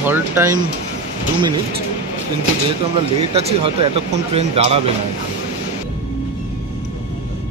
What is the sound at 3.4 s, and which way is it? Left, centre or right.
Speech, centre.